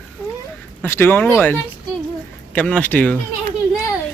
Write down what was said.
নষ্ট হইব আমার মোবাইল? কেমন নষ্ট হইব?